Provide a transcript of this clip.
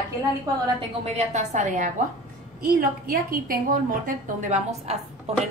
Aquí en la licuadora tengo media taza de agua y aquí tengo el molde donde vamos a poner.